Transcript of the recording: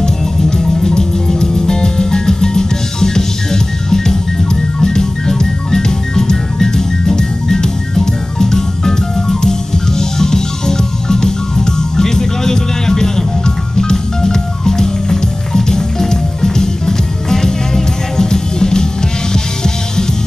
Mr. Claudio Zuliani al piano.